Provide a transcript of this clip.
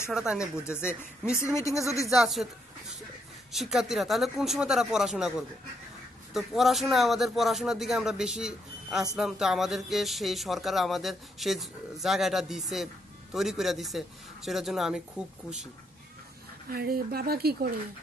তাই বুঝছে যে মিছিল মিটিংয়ে যদি যাচ্ছে শিক্ষার্থীরা, তাহলে কোন সময় তারা পড়াশোনা করবে? তো পড়াশোনা, আমাদের পড়াশোনার দিকে আমরা বেশি আসলাম, তো আমাদেরকে সেই সরকার আমাদের সেই জায়গাটা দিছে, তৈরি করে দিছে, সেটার জন্য আমি খুব খুশি। আর বাবা কি করে?